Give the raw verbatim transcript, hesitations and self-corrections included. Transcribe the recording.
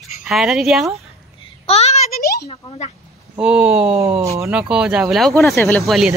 High এটা দি দিয়া আকৌ। অ' নকওঁ যা। অ' নকওঁ যা বোলে। আৰু কোন আছে এইফালে পোৱালি?